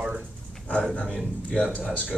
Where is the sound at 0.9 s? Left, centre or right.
Left.